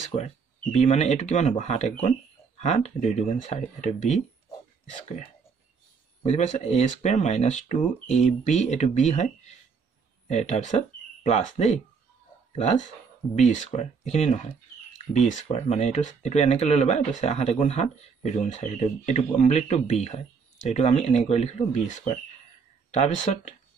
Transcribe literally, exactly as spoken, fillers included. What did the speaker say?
Square B মানে এইটো কিমান হ'ব সাত এক গুণ সাত দুই দুগুণ চাৰি এইটো বি স্কুৱেৰ বুজি পাইছা a square minus two a b এইটো বি হয় তাৰপিছত প্লাছ দেই plus B square এইখিনি নহয় বি স্কুৱেৰ মানে এইটো এইটো এনেকৈ লৈ ল'বা এইটো সাত এগুণ সাত দুই দুগুণ চাৰি এইটো এইটো কমপ্লিটটো বি হয় এইটো আমি এনেকৈ লিখিলোঁ বি স্কুৱেৰ তাৰপিছত।